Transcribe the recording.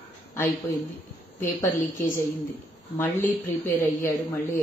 అయిపోయింది, paper leakage అయ్యింది, మళ్ళీ ప్రిపేర్ అయ్యాడు, మళ్ళీ.